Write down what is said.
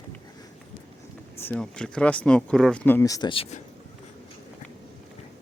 Цього прекрасного курортного містечка.